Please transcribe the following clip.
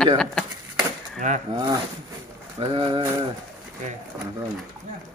Ya. Nah. Nah. Oke. Langsung.